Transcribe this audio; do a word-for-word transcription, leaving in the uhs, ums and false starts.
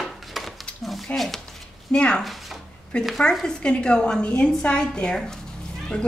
Okay, now for the part that's gonna go on the inside there, we're going